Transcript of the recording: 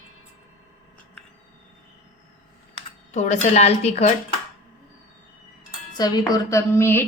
थोडंसं लाल तिखट, चवीपुरतं मीठ.